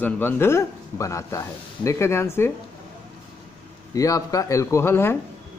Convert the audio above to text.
बंध बनाता है। देखिए ध्यान से, यह आपका एल्कोहल है।